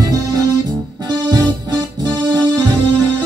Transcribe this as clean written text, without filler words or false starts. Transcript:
(no speech)